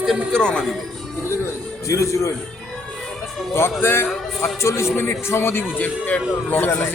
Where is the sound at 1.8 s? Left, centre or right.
Left.